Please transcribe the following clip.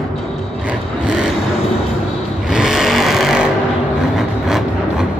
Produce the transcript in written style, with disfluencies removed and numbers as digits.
(no speech)